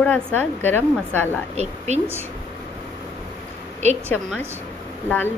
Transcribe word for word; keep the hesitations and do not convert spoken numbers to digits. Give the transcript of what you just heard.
थोड़ा सा गरम मसाला एक पिंच, एक चम्मच लाल।